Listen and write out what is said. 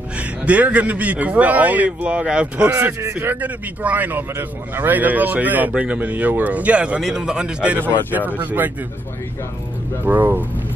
They're gonna be crying. It's the only vlog I've posted. They're gonna be crying over this one, all right? Yeah, so you're gonna bring them into your world. Yes, I need them to understand it from a different perspective. Bro.